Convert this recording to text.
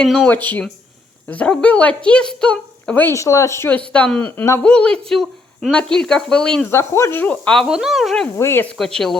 Ночі. Зробила тісто, вийшла щось там на вулицю, на кілька хвилин заходжу, а воно вже вискочило.